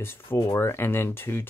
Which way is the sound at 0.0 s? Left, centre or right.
Left.